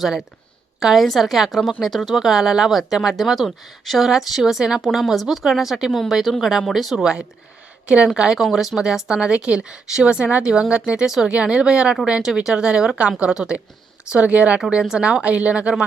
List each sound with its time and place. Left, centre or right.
0.0 s a woman's voice: centre
6.9 s speech: centre